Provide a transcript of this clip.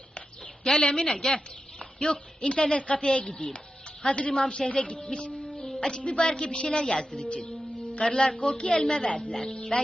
Gel Emine gel. Yok, internet kafeye gideyim. Hazır imam şehre gitmiş. Acık mübareke bir şeyler yazdırıcı. Karılar korkuyu elime verdiler. Ben